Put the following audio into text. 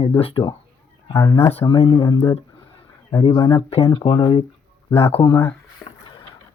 દોસ્તો, હાલના સમયની અંદર હરિભાના ફેન ફોલોઈંગ લાખોમાં.